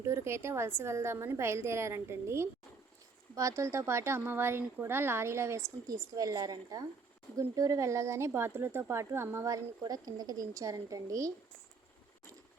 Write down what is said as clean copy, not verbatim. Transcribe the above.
గుంటూరుకైతే వలస వెళ్దామని బయలుదేరారంటండి. బాతులతో పాటు అమ్మవారిని కూడా లారీలో వేసుకుని తీసుకువెళ్లారంట. గుంటూరు వెళ్ళగానే బాతులతో పాటు అమ్మవారిని కూడా కిందకి దించారంటండి.